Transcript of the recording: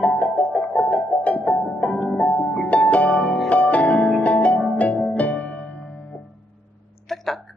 Tak, tak.